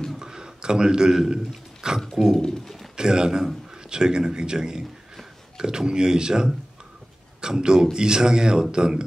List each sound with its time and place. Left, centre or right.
0.2 s a sound: right
1.3 s a man's voice: right
2.3 s speech: centre
3.0 s a man's voice: right